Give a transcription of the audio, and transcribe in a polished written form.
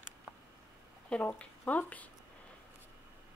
It all came up.